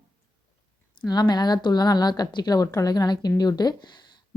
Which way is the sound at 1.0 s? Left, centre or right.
Left.